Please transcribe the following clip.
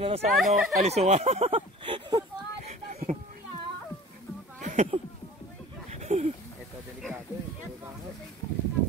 Na sa ano, Kalisunga. Ito, delikado eh. Puro bangos.